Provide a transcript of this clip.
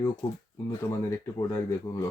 খুব উন্নত মানের একটি প্রোডাক্ট দেখুন।